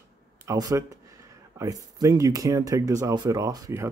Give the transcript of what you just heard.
outfit. I think you can't take this outfit off. You have